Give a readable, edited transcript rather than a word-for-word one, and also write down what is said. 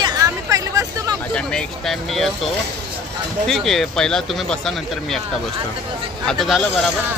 आम्ही पहिले बसतो मग. अच्छा, नेक्स्ट टाइम मी येतो. ठीक आहे, पहिला तुम्ही बसा, नंतर मी एकटा बसतो. आता झालं बराबर.